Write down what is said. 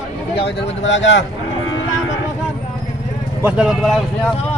Bigyan ko yung dalawang dumalaga. Boss, dalawang dumalaga gusto niya?